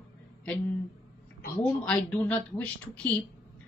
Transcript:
and whom I do not wish to keep.